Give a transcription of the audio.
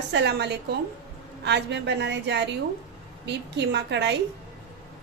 अस्सलाम वालेकुम। आज मैं बनाने जा रही हूँ बीफ कीमा कढ़ाई।